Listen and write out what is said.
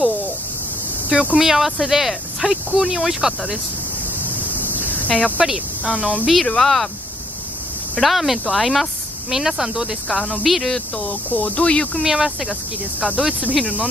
という組み合わせで最高に美味しかったです。やっぱりビールはラーメンと合います。皆さんどうですか？ビールとこうどういう組み合わせが好きですか？ドイツビール飲ん